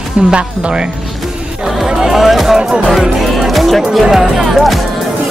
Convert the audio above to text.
Yung back door. Alright, Councilor. Check nyo na.